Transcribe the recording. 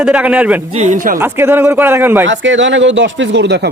টাকা নিয়ে আসবেন। জি ইনশাআল্লাহ। আজকে এই ধরনের গরু করা দেখান ভাই? আজকে এই ধরনের গরু 10 পিস গরু দেখাবো।